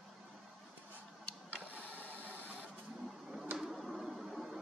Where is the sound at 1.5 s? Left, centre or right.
Right.